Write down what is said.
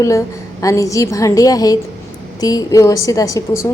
आणि जी भांडी आहेत ती व्यवस्थित अशी पुसून.